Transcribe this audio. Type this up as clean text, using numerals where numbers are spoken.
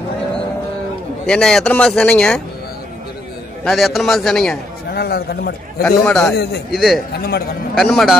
என்ன எத்தனை மாதம் செனைங்க? நான் இது எத்தனை மாதம் செனைங்க? கண்ணு மாடு. கண்ணு மாடா? இது கண்ணு மாடு. கண்ணு மாடா?